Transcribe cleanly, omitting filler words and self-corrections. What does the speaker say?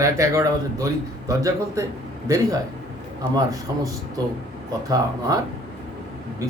রাত 11টা বাজে দরজা খুলতে দেরি হয়। আমার সমস্ত কথা আমার।